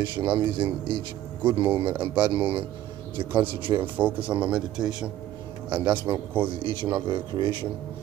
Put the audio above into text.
I'm using each good moment and bad moment to concentrate and focus on my meditation, and that's what causes each and other creation.